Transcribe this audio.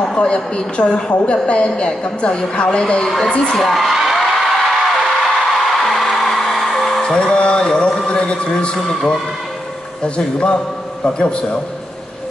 國入邊最好嘅 band 嘅，咁就要靠你哋嘅支持啦。 저희가 여러분들에게 드릴 수 있는 건 사실 음악밖에 없어요.